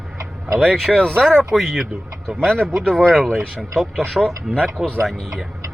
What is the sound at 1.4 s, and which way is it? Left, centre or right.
Speech, centre.